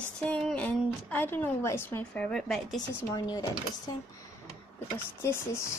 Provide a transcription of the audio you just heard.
Thing, and I don't know what is my favorite, but this is more new than this thing because this is